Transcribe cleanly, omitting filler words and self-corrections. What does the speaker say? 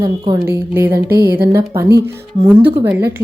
అనుకోండి, లేదంటే ఏదన్నా పని ముందుకు వెళ్ళట్లేదు.